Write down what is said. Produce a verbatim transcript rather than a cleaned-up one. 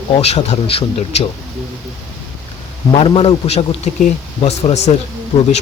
অসাধারণ সৌন্দর্য। মারমারা উপসাগর থেকে বসফরাসের প্রবেশ।